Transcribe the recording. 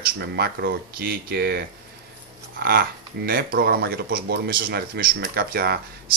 Macro key και ναι, πρόγραμμα για το πώς μπορούμε ίσως να ρυθμίσουμε κάποια.